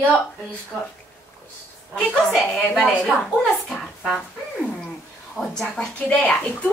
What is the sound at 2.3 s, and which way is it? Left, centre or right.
A woman's voice, centre.